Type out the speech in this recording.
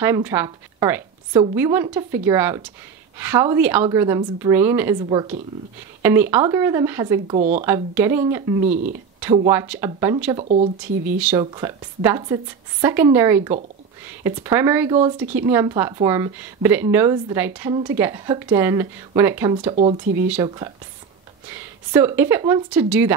Time trap. All right, so we want to figure out how the algorithm's brain is working. And the algorithm has a goal of getting me to watch a bunch of old TV show clips. That's its secondary goal. Its primary goal is to keep me on platform, but it knows that I tend to get hooked in when it comes to old TV show clips. So if it wants to do that,